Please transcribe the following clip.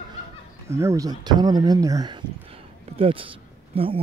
And there was a ton of them in there, but that's not